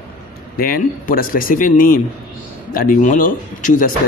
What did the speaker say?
Then put a specific name that you want to choose a